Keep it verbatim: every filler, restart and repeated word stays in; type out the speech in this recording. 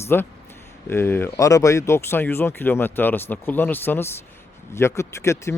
E, arabayı doksan yüz on kilometre arasında kullanırsanız yakıt tüketimi